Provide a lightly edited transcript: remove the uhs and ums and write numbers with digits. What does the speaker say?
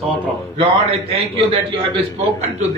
Lord, I thank you that you have spoken to them.